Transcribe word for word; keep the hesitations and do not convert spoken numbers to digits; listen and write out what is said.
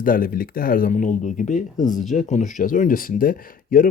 Sizlerle birlikte her zaman olduğu gibi hızlıca konuşacağız. Öncesinde yarım